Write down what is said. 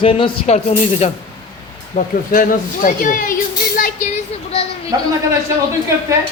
Köfteleri nasıl çıkartıyor onu izleyeceğim. Bak köfteler nasıl çıkartıyor. Bu videoya 101 like gelirse buranın videosu. Bakın arkadaşlar, odun köfte.